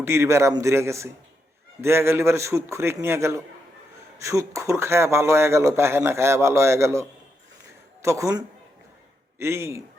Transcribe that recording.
গুটির ব্যারাম ধরে গেছে। দেখা গেল এবারে সুদখোরেক নিয়ে গেল, সুদখোর খায়া ভালো হয়ে গেল, পায়খানা খায়া ভালো হয়ে গেল। তখন এই।